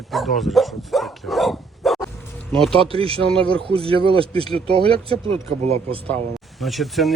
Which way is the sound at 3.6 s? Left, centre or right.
Right.